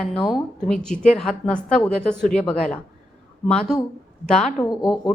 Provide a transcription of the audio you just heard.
तुम्ही जिते राहत नसता उद्याचा सूर्य बघायला. माधू दाट.